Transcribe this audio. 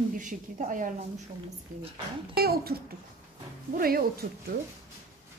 Bir şekilde ayarlanmış olması gerekiyor. Buraya oturttuk. Buraya oturttuk.